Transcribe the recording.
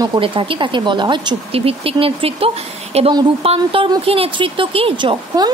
করে থাকি তাকে বলা হয় চুক্তিভিত্তিক নেতৃত্ব। এবং রূপান্তরমুখী নেতৃত্ব কি? যখন